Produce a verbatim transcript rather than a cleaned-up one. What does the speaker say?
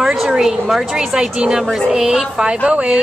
Marjorie. Marjorie's I D number is A five oh eight.